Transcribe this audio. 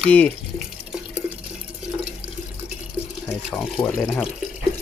กี ใส่2 ขวดเลยนะครับ